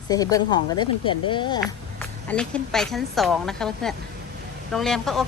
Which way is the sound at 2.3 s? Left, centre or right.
Centre.